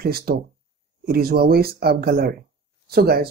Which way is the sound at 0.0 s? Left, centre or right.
Right.